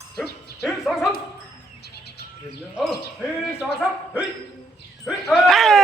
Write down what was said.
หนึ่งสองสาม เออหนึ่งสองสามเฮ้ย เฮ้ยเออ